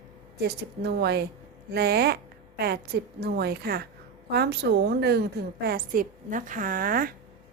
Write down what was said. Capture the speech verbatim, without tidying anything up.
เจ็ดสิบ หน่วย และ แปดสิบ หน่วยค่ะ ความสูง หนึ่งถึงแปดสิบ นะคะ